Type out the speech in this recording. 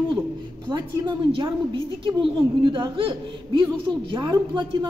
Болуп, плотинанын жарымы биздики болгон күнү дагы биз ошол жарым плотина.